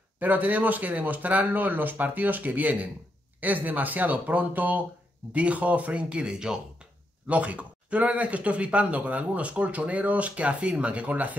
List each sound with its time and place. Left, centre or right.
0.2 s speech: right; by 6.9 s centre
7.2 s speech: right